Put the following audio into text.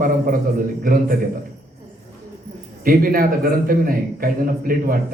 परंपरा चालू झाली, ग्रंथ देतात. ते बी नाही आता, ग्रंथ बी नाही, काही जण प्लेट वाटतात.